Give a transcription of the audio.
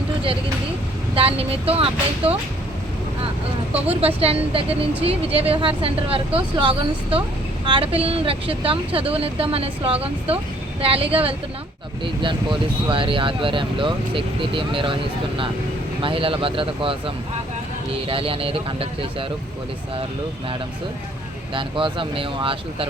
జరిగింది. దాని నిమిత్తం అబ్బాయితో కొవ్వూరు బస్ స్టాండ్ దగ్గర నుంచి విజయ విహార్ సెంటర్ వరకు స్లోగన్స్తో ఆడపిల్లలను రక్షిద్దాం, చదువునిద్దాం అనే స్లోగన్స్తో ర్యాలీగా వెళ్తున్నాం. Sub division police వారి ఆధ్వర్యంలో శక్తి టీం నిర్వహిస్తున్న మహిళల భద్రత కోసం ఈ ర్యాలీ అనేది కండక్ట్ చేశారు పోలీస్ సార్లు, మేడమ్స్. దానికోసం మేము హాస్టల్ తరపు.